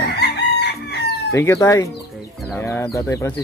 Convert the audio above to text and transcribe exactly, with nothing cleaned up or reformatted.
Thank you, Tay. Okay, salamat. Ayan, Tatay Francis.